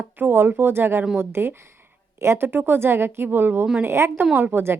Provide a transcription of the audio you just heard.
মাত্র অল্প জায়গার মধ্যে, এতটুকু জায়গা কি বলবো, মানে একদম অল্প জায়গা।